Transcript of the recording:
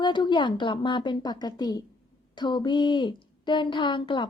มื่อทุกอย่างกลับมาเป็นปกติ โทบี้เดินทางกลับ